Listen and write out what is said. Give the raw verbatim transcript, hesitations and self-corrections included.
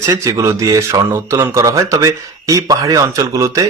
যেগুলো দিয়ে স্বর্ণ উত্তোলন করা হয়। তবে এই পাহাড়ি অঞ্চলগুলোতে।